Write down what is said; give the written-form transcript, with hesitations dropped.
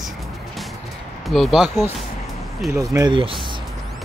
Los bajos y los medios.